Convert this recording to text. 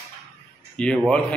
ये वॉल।